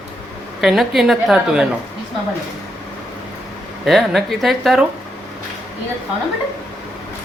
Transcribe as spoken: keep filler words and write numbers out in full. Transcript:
કઈ નક્કી નથી થતું એનું. ડીશમાં ભલે. હે, નક્કી થાય છે તારું? ઈ નથી ખાવાના બેટા.